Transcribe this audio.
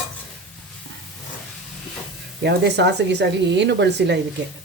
ಯಾವುದೇ ಸಾಸು ಗೀಸಾಗಲಿ ಏನೂ ಬಳಸಿಲ್ಲ ಇದಕ್ಕೆ.